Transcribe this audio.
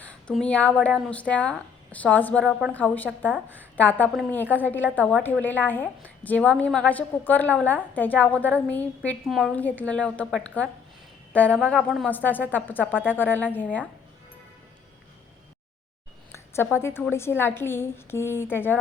तुम्ही या वड्या नुसत्या सॉसबरोबर पण खाऊ शकता. तर आता पण मी एका साईडला तवा ठेवलेला आहे. जेव्हा मी मगाशी कुकर लावला त्याच्या अगोदरच मी पीठ मळून घेतलेलं होतं पटकन. तर बघा, आपण मस्त अशा चपात्या करायला घेऊया. चपाती थोडीशी लाटली की त्याच्यावर.